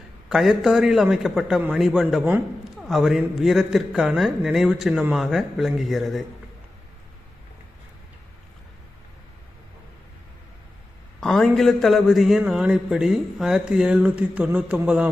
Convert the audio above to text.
கயத்தாறில் அமைக்கப்பட்ட மணிமண்டபம் அவரின் வீரத்திற்கான நினைவு சின்னமாக விளங்குகிறது. ஆங்கில தளபதியின் ஆணைப்படி 1799ஆம்.